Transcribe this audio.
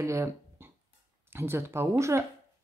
Идет поуже.